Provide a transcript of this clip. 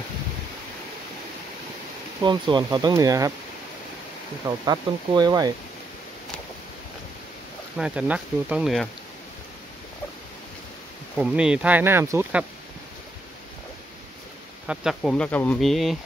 ท่วมสวนเขาตั้งเหนือครับ ที่เขาตัดต้นกล้วยไว้ น่าจะนักอยู่ตั้งเหนือ ผมนี่ท้ายน้ำสุดครับ ถัดจากผมแล้วก็มี